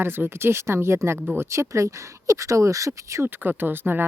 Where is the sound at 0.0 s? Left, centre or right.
Right.